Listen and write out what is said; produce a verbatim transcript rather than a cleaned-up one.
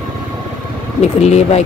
निकल लिए बाइक।